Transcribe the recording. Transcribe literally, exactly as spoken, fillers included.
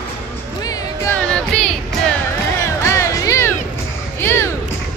We're gonna beat the hell out of you! You!